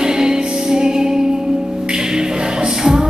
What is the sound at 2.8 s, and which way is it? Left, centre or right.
Music, centre.